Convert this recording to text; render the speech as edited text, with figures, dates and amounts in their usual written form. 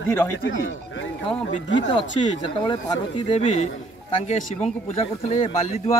ରହିଛି କି? ହଁ, ବିଧି ତ ଅଛି। ଯେତେବେଳେ ପାର୍ବତୀ ଦେବୀ ତାଙ୍କେ ଶିବଙ୍କୁ ପୂଜା କରୁଥିଲେ, ବାଲିଦୁଆ।